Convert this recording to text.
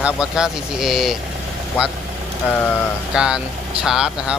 ครับวัดค่า CCA วัด การชาร์จนะครับ